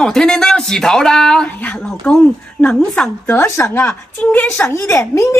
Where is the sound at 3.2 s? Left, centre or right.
Left.